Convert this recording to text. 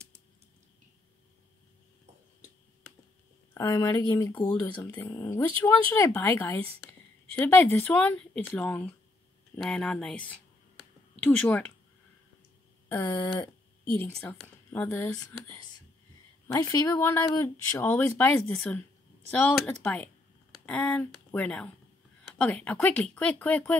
I might have gave me gold or something. Which one should I buy, guys? Should I buy this one? It's long. Nah, not nice. Too short. Eating stuff. Not this, not this. My favorite one I would always buy is this one. So let's buy it. And where now? Okay, now quickly, quick, quick, quick.